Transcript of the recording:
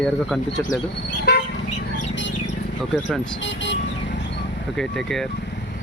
క్లియర్గా కనిపించట్లేదు. Okay friends, okay, take care.